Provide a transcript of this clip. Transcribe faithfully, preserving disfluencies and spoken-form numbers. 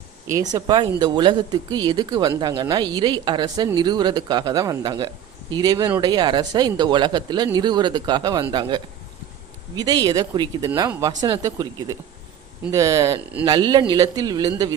ஏசப்பா இந்த உலகத்துக்கு எதுக்கு வந்தாங்கன்னா இறை அரசை நிறுவுறதுக்காக தான் வந்தாங்க. இறைவனுடைய அரசை இந்த உலகத்தில் நிறுவுறதுக்காக வந்தாங்க. விதை எதை குறிக்குதுன்னா வசனத்தை குறிக்குது. இந்த நல்ல நிலத்தில் விழுந்த.